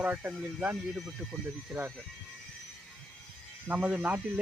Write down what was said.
போராட்டங்களில் தான் ஈடுபட்டு கொண்டிருக்கிறார்கள். நமது நாட்டிலே.